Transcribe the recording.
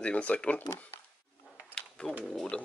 Sehen wir uns direkt unten. So, dann